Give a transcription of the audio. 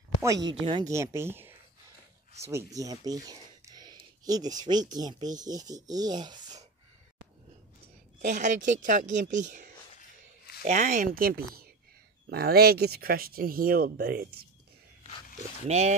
What are you doing, Gimpy? Sweet Gimpy. He's a sweet Gimpy. Yes, he is. Say hi to TikTok, Gimpy. Say, I am Gimpy. My leg is crushed and healed, but it's